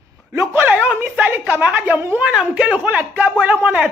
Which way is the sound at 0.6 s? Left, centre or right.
Centre.